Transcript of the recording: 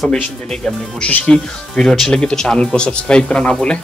Information देने की हमने कोशिश की। वीडियो अच्छी लगी तो चैनल को सब्सक्राइब करना ना भूलें।